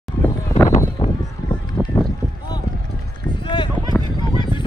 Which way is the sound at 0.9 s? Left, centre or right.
Centre.